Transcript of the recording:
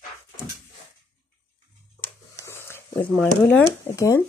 With my ruler again.